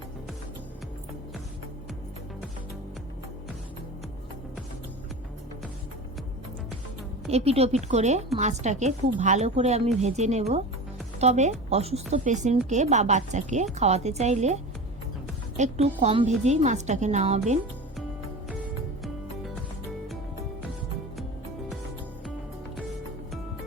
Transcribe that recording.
এপিট ওপিট করে মাছটাকে খুব ভালো করে আমি ভেজে নেব। তবে অসুস্থ পেশেন্টকে বা বাচ্চাকে খাওয়াতে চাইলে একটু কম ভেজেই মাছটাকে নামাবেন।